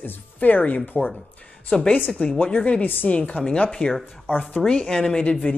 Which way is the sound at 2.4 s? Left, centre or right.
Left.